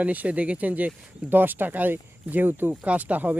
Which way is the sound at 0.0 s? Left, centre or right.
Right.